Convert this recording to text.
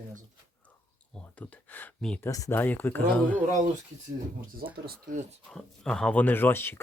О, тут Мітас, да, як ви казали. Ураловські ці амортизатори стоять. Ага, вони жорстчі.